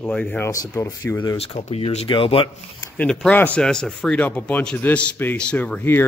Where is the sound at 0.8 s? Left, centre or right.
Left.